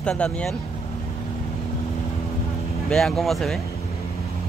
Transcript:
Está el Daniel. Vean cómo se ve.